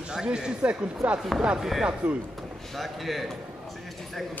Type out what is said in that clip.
30 sekund, pracuj, pracuj, pracuj. Tak jest. 30 sekund.